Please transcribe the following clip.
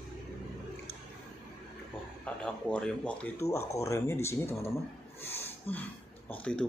Oh, ada akuarium. Waktu itu akuariumnya di sini teman-teman. Waktu itu.